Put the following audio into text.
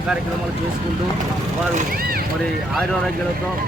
కార్యక్రమాలు చేసుకుంటూ వారు మరి ఆయురారోగ్యాలతో.